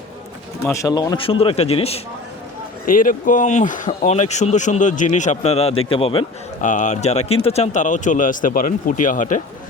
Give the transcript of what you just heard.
মাশাআল্লাহ, অনেক সুন্দর একটা জিনিস। এরকম অনেক সুন্দর সুন্দর জিনিস আপনারা দেখতে পাবেন। আর যারা কিনতে চান তারাও চলে আসতে পারেন পুটিয়া হাটে।